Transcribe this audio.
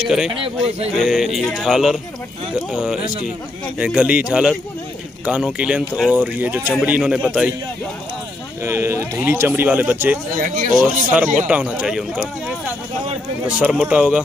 करें कि ये झालर, इसकी गली झालर, कानों की लेंथ और ये जो चमड़ी इन्होंने बताई, ढीली चमड़ी वाले बच्चे, और सर मोटा होना चाहिए उनका सर मोटा होगा।